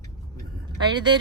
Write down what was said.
വഴുതേ.